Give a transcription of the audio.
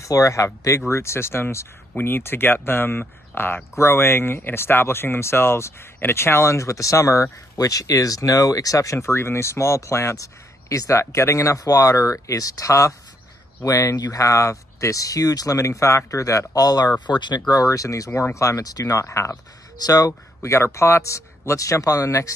Flora have big root systems. We need to get them growing and establishing themselves. And a challenge with the summer, which is no exception for even these small plants, is that getting enough water is tough when you have this huge limiting factor that all our fortunate growers in these warm climates do not have. So we got our pots. Let's jump on the next